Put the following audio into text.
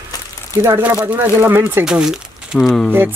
இது அடுத்தல பார்த்தீங்கன்னா இதெல்லாம் மென்ஸ் ஐட்டம். இது.